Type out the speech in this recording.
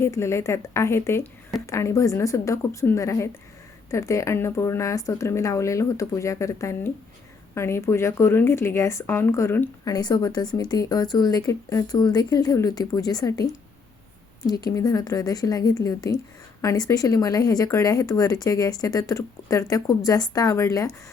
घेतलेलं आहे, त्यात आहे ते आणि भजनंसुद्धा खूप सुंदर आहेत. तर ते अन्नपूर्णा स्तोत्र मी लावलेलं होतं पूजा करताना आणि पूजा करून घेतली गॅस ऑन करून. आणि सोबतच मी ती चूल देखील ठेवली होती पूजेसाठी, जी की मी धनत्रयोदशीला घेतली होती. आणि स्पेशली मला ह्या ज्या कड्या आहेत वरच्या गॅसच्या, तर त्या खूप जास्त आवडल्या.